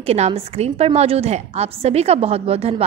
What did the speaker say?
के नाम स्क्रीन पर मौजूद है। आप सभी का बहुत बहुत धन्यवाद।